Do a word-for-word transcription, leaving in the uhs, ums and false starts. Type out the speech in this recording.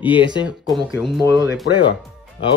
Y ese es como que un modo de prueba.